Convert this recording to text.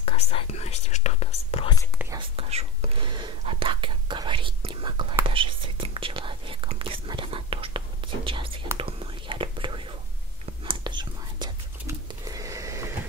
Сказать, но если что-то спросит, я скажу. А так я говорить не могла даже с этим человеком, несмотря на то, что вот сейчас я думаю, я люблю его. Но это же мой отец.